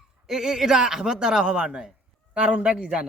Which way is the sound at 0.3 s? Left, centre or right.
Centre.